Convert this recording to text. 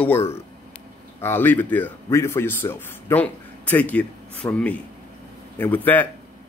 Word. I'll leave it there. Read it for yourself. Don't take it from me. And with that,